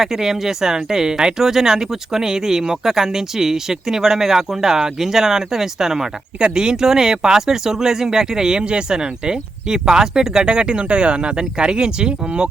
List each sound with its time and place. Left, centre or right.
0.0 s speech: centre